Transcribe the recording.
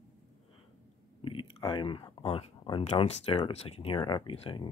I'm downstairs. I can hear everything.